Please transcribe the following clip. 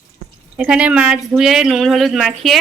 এখানে মাছ ধুয়ে নুন হলুদ মাখিয়ে।